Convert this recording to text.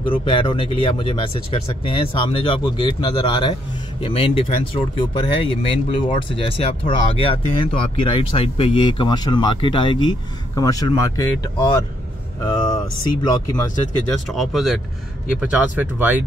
Group add होने के लिए आप मुझे मैसेज कर सकते हैं। सामने जो आपको गेट नज़र आ रहा है ये main defence road के ऊपर है। ये मेन बुलेवार्ड से जैसे आप थोड़ा आगे आते हैं तो आपकी राइट साइड पे ये कमर्शियल मार्केट आएगी। कमर्शियल मार्केट और सी ब्लॉक की मस्जिद के जस्ट ऑपोजिट ये 50 फीट वाइड।